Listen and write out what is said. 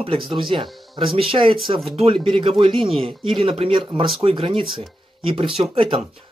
Комплекс, друзья, размещается вдоль береговой линии или, например, морской границы. И при всем этом